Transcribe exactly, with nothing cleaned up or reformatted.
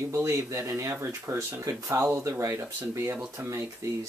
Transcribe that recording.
You believe that an average person could follow the write-ups and be able to make these